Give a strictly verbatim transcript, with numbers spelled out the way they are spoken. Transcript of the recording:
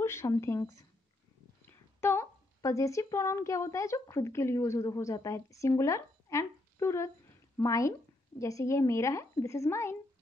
Some things. तो possessive pronoun क्या होता है? जो खुद के लिए यूज हो जाता है, singular and plural. Mine, जैसे यह मेरा है, this is mine.